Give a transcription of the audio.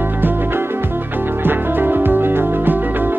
(no speech)